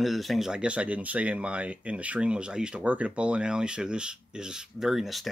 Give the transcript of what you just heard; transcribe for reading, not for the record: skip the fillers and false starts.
One of the things I guess I didn't say in the stream was I used to work at a bowling alley, so this is very nostalgic.